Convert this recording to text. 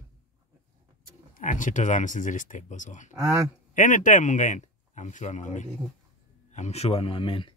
Ntchito zanu sizili stable zona. Anytime mungaenda. I'm sure no amen. I'm sure no amen.